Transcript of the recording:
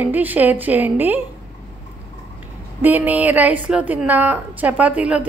Share చేయండి. దీన్ని రైస్లో తిన్నా, చపాతీలో.